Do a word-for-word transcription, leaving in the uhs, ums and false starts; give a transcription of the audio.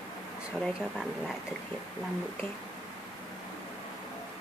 Sau đây các bạn lại thực hiện năm mũi kép.